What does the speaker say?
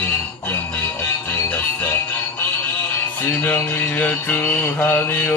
심영이 엎드렸어. 심영 위에 주한이.